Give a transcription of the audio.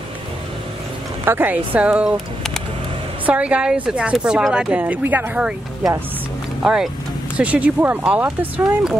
Okay, so sorry guys, it's super loud again. We got to hurry. Yes. All right. So should you pour them all out this time?